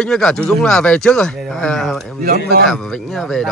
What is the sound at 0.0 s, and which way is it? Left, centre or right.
Speech, centre.